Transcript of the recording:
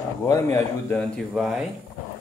Agora minha ajudante vai.